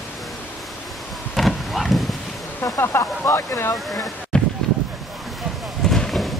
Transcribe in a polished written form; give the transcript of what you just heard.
Fucking hell, Chris.